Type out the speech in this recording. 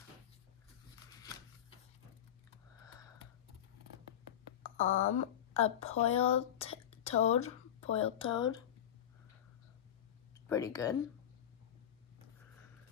A Politoed, pretty good.